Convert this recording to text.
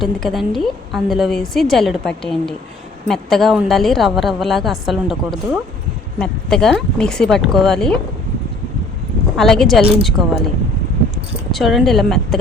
ఉంటుంది కదండి, అందులో వేసి జల్లెడ పట్టేయండి. మెత్తగా ఉండాలి, రవ్వ రవ్వలాగా అస్సలు ఉండకూడదు. మెత్తగా మిక్సీ పట్టుకోవాలి, అలాగే జల్లించుకోవాలి. చూడండి, ఇలా మెత్తగా.